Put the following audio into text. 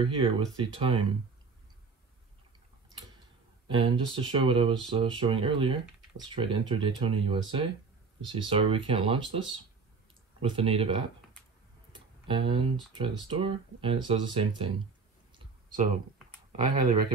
Here with the time. And just to show what I was showing earlier, let's try to enter Daytona USA. You see, sorry we can't launch this with the native app. And try the store, and it says the same thing. So I highly recommend.